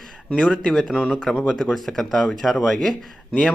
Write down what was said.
ನಿವೃತ್ತಿ ವೇತನವನ್ನು ಕ್ರಮಬದ್ಧಗೊಳಿಸತಕ್ಕಂಥ ವಿಚಾರವಾಗಿ ನಿಯಮ.